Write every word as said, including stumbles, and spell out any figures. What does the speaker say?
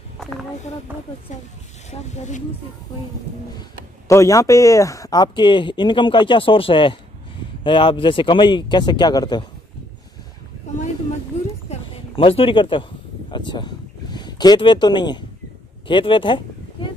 सर्वाई करा बहुत अच्छा, सब गरीबों से कोई नहीं। तो यहाँ पे आपके इनकम का क्या सोर्स है? आप जैसे कमाई कैसे क्या करते हो? कमाई तो मजदूरी करते हैं। मजदूरी करते हो, अच्छा। खेत वेत तो नहीं है? खेत वेत है?